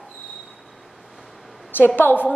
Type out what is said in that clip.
所以暴风。